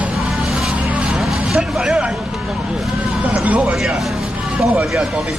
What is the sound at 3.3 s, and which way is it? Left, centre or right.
Speech, right.